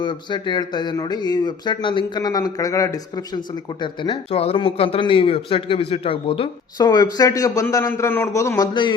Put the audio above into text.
Website ಹೇಳ್ತಾ ಇದೆ ನೋಡಿ. ಈ ವೆಬ್ಸೈಟ್ ನ ಲಿಂಕ್ ಅನ್ನ ನಾನು ಕೆಳಗಡೆ ಡಿಸ್ಕ್ರಿಪ್ಷನ್ಸ್ ಅಲ್ಲಿ ಕೊಟ್ಟಿರ್ತೇನೆ. ಸೊ ಅದ್ರ ಮುಖಾಂತರ ನೀವು ವೆಬ್ಸೈಟ್ಗೆ ವಿಸಿಟ್ ಆಗ್ಬೋದು. ಸೊ ವೆಬ್ಸೈಟ್ಗೆ ಬಂದ ನಂತರ ನೋಡ್ಬೋದು, ಮೊದಲು.